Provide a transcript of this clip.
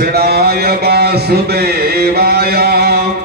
कृष्णाय वासुदेवाय।